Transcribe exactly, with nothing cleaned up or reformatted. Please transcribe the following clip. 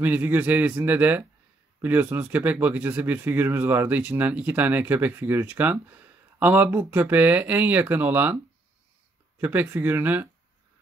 Minifigür serisinde de biliyorsunuz köpek bakıcısı bir figürümüz vardı. İçinden iki tane köpek figürü çıkan. Ama bu köpeğe en yakın olan köpek figürünü.